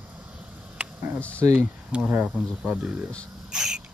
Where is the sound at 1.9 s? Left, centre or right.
Centre.